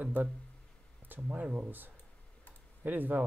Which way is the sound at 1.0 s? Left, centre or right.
Right.